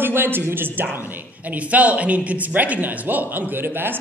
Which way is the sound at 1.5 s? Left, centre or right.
Right.